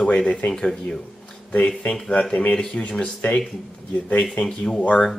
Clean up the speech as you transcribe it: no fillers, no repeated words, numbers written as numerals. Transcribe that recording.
The way they think of you. They think that they made a huge mistake. They think you are